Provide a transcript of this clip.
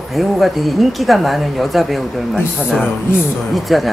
배우가 되게 인기가 많은 여자 배우들 많잖아. 있어요, 있어요. 있잖아.